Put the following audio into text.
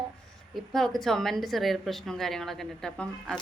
ഇപ്പം അവൾക്ക് ചുമന്റെ ചെറിയൊരു പ്രശ്നവും കാര്യങ്ങളൊക്കെ ഉണ്ട് കേട്ടോ. അപ്പം.